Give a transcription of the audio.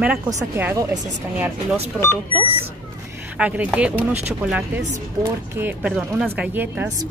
Primera cosa que hago es escanear los productos. Agregué unos chocolates porque, perdón, unas galletas.